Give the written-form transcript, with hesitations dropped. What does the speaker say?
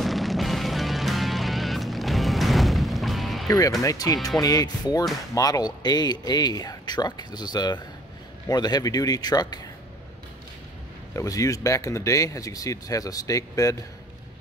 Here we have a 1928 Ford Model AA truck. This is a more of the heavy-duty truck that was used back in the day. As you can see, it has a stake bed.